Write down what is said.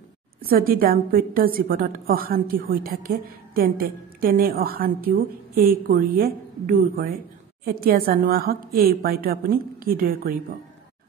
যদি দাম্পত্য জীৱনত অশান্তি হৈ থাকে, তেন্তে তেনে অশান্তিও এই কড়িয়ে দূৰ কৰে। এতিয়া জানো আহক এই উপায়টো আপুনি কিদৰে কৰিব।